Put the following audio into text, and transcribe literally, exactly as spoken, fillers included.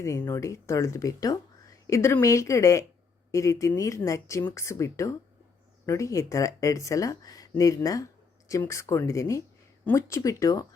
ನೋಡಿ, ತೊಳೆದುಬಿಟ್ಟು ಇದ್ರ ಮೇಲ್ಗಡೆ ಈ ರೀತಿ ನೀರನ್ನ ಚಿಮುಕಿಸ್ಬಿಟ್ಟು ನೋಡಿ, ಈ ಥರ ಎರಡು ಸಲ ನೀರನ್ನ ಚಿಮುಕಿಸ್ಕೊಂಡಿದ್ದೀನಿ. ಮುಚ್ಚಿಬಿಟ್ಟು.